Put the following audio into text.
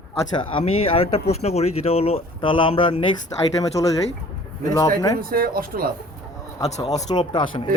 আচ্ছা, আমি আরেকটা প্রশ্ন করি, যেটা হলো তাহলে আমরা নেক্সট আইটেমে চলে যাই। হলো আপনার হচ্ছে অষ্টলাভ। আচ্ছা, অস্ট্রলপটা আসেন।